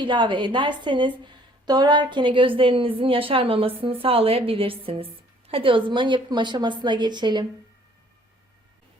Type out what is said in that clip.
İlave ederseniz doğrarken gözlerinizin yaşarmamasını sağlayabilirsiniz. Hadi o zaman yapım aşamasına geçelim.